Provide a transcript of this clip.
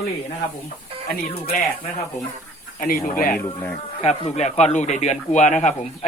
เล่นะครับผม อันนี้ลูกแรกนะครับผม อันนี้ลูกแรก อ๋อนี่ลูกแรก ครับลูกแรกคลอดลูกได้เดือนกว่านะครับผม